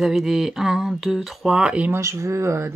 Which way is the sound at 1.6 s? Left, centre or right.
Right.